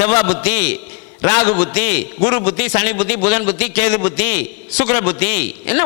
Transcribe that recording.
செவ்வாய் புத்தி, ராகு புத்தி, குரு புத்தி, சனி புத்தி, புதன் புத்தி, கேது புத்தி, சுக்கிர புத்தி. என்ன?